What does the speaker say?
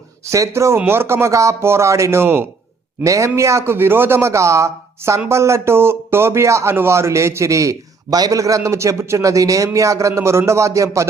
శత్రువు మూర్ఖముగా పోరాడెను. నెహెమ్యాకు విరోధముగా సన్బల్లటు, టోబియా అనువారు లేచిరి. బైబిల్ గ్రంథము చెప్పుచున్నది నెహెమ్యా గ్రంథము 2వ అధ్యాయం 10వ.